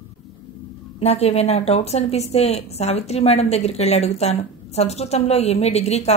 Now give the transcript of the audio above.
నాకేమైనా డౌట్స్ అనిపిస్తే సావిత్రి మేడం దగ్గరికి వెళ్ళి అడుగుతాను. సంస్కృతంలో ఎంఏ డిగ్రీ.